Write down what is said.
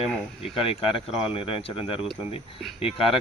మేము ఇక్కడ ఈ కార్యక్రమాలు నిర్వహించడం జరుగుతుంది. ఈ